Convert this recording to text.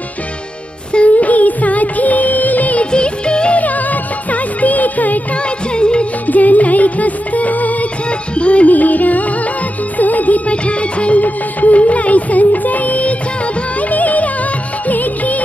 सङ्गी साथीले जिस्केर सास्ती कटा छन्, जनलाई कस्तो छ भनेर सोधी पठाछन्, उनलाई सन्चै छ भनेर लेखी।